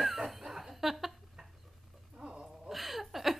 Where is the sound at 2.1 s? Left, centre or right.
Right.